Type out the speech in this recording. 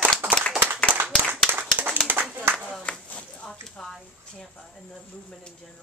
What do you think of Occupy Tampa and the movement in general?